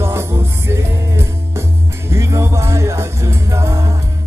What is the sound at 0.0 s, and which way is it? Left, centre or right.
Music, right.